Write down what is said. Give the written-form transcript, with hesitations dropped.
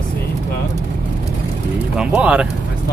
Sim, claro. E vambora.